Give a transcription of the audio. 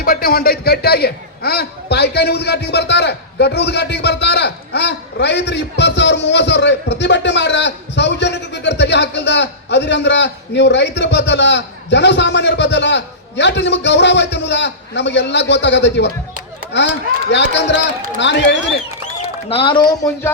ಪ್ರತಿಭಟನೆ ಹೊಂಟೈತಿ ಗಟ್ಟಿಯಾಗಿ. ಪಾಯ್ಕಾನಿ ಉದ್ಘಾಟನೆಗೆ ಬರ್ತಾರ, ಗಟ್ರ ಉದ್ಘಾಟನೆಗೆ ಬರ್ತಾರ. ರೈತರು 20,000 30,000 ಪ್ರತಿಭಟನೆ ಮಾಡ್ರ ಸೌಜನ್ಯಕ್ಕೆ ಕಡೆ ತಲೆ ಹಾಕಲ್ದ ಅದ್ರಿ ಅಂದ್ರ ನೀವು ರೈತರ ಬದಲ ಜನಸಾಮಾನ್ಯರ ಬದಲ ಎಷ್ಟು ನಿಮ್ಗೆ ಗೌರವ ಐತೆ ಅನ್ನೋದ ನಮಗೆಲ್ಲ ಗೊತ್ತಾಗತೈತಿ ಇವತ್ತು. ಯಾಕಂದ್ರ ನಾನು ಹೇಳಿದೀನಿ, ನಾನು ಮುಂಜಾನೆ.